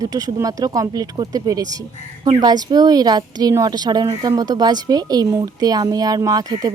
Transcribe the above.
দুটো শুধুমাত্র কমপ্লিট করতে পেরেছি। এখন বাজবে ওই রাত্রি 9টা 9:30টার মতো বাজবে। এই মুহূর্তে আমি আর মা খেতে।